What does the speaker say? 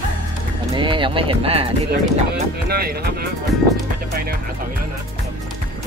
อันนี้ยังไม่เห็นหน้านี่ตัวที่สามนะ เดินหน้าอีกนะครับนะมันจะไปแนวหาเสาอีกแล้วนะ